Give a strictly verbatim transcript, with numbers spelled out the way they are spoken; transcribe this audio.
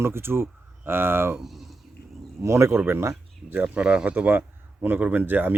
কিছু মনে করবেন না যে আপনারা হয়তোবা মনে করবেন যে আমি।